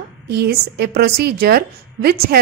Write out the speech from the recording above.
Is a procedure which